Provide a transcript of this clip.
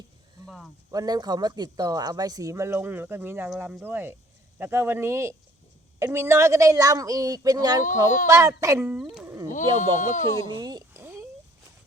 บอก วันนั้นเขามาติดต่อเอาใบสีมาลงแล้วก็มีนางรำด้วย แล้วก็วันนี้ เอ็นมีน้อยก็ได้รำอีกเป็นงานของป้าเต็น เปรี้ยวบอกเมื่อคืนนี้